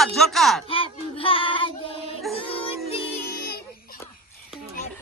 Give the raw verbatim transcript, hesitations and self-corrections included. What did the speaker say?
জোর কাট। Happy birthday.